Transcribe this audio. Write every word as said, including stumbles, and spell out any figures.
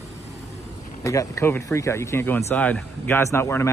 They got the COVID freak out. You can't go inside. Guy's not wearing a mask.